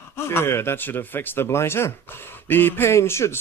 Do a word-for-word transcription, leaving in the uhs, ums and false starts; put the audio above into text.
Good, that should have fixed the blighter. The pain should